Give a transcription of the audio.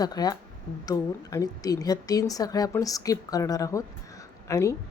साखळ्या 2 आणि 3, ह्या 3 साखळ्या आपण स्किप करणार आहोत आणि.